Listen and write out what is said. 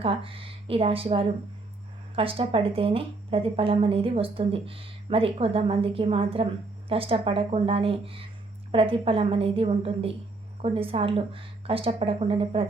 ఈ రాశివారు కష్టపడితేనే ప్రతిఫలం అనేది వస్తుంది. మరి కొంతమందికి మాత్రం కష్టపడకుండానే ప్రతిఫలం అనేది ఉంటుంది. కొన్నిసార్లు కష్టపడకుండానే.